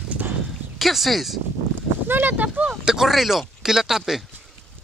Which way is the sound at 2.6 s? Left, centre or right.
Centre.